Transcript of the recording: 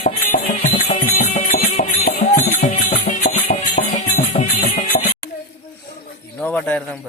Innova tyre தான்.